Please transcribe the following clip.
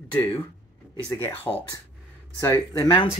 Do is they get hot. So they're mounted.